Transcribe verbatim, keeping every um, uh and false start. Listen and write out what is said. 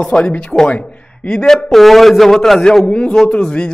Só de Bitcoin. E depois eu vou trazer alguns outros vídeos.